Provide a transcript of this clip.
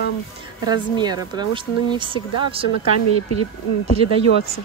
размеры, потому что, ну, не всегда все на камере передается.